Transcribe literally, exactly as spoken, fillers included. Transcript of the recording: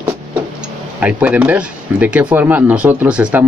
Ahí pueden ver de qué forma nosotros estamos.